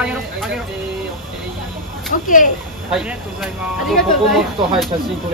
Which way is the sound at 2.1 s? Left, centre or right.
Left.